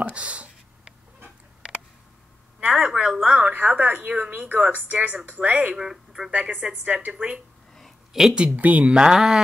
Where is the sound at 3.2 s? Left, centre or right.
Right.